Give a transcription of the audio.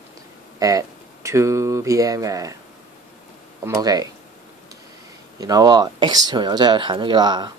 At 2 p.m. 嘅，咁 OK。然後喎，X 條友仔又行咗幾多啊？